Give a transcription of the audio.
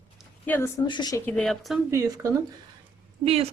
Yazısını şu şekilde yaptım. Bir yufkanın. Bir.